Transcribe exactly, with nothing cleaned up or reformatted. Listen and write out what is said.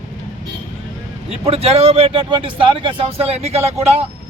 ఇప్పుడు జరగబోయేటటువంటి స్థానిక సంస్థల ఎన్నికలకు కూడా.